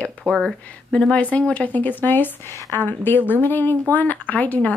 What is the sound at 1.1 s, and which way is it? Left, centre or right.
A woman's voice, left.